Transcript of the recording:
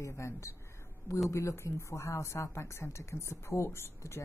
Event. We'll be looking for how Southbank Centre can support the